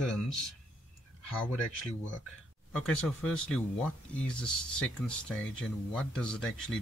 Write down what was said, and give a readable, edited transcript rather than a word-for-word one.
Terms, how it actually work. Okay, so firstly, what is the second stage and what does it actually